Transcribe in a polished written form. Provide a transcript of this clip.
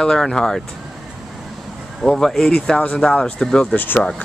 Earnhardt. Over $80,000 to build this truck.